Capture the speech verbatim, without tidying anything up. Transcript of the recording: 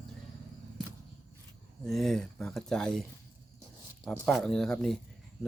นี่ปลากระจาย ปลาปากนี่นะครับนี่